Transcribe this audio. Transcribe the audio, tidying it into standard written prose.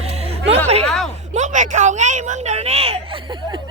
มึงไปเขาไงมึงเดี๋ยวนี้